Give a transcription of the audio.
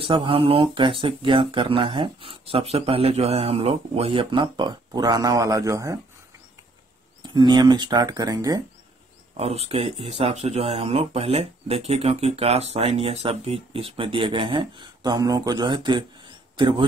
सब हम लोग कैसे ज्ञात करना है, सबसे पहले जो है हम लोग वही अपना पुराना वाला जो है नियम स्टार्ट करेंगे और उसके हिसाब से जो है हम लोग पहले देखिए, क्योंकि कास साइन ये सब भी इसमें दिए गए हैं, तो हम लोगों को जो है त्रिभुज।